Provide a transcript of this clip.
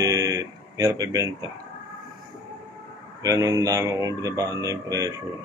Hirap ibenta. Ganun lamang kung binabaan na yung presyo.